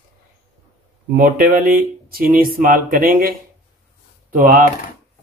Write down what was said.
मोटे वाली चीनी इस्तेमाल करेंगे तो आप।